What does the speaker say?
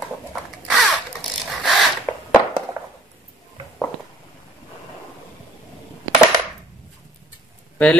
पहले।